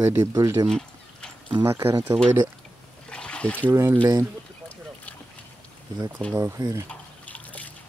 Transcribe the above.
They build the makaranta where the children learn. Jazakallahu khairan.